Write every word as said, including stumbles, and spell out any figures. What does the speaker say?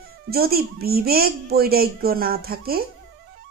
যদি বিবেক বৈরাগ্য না থাকে।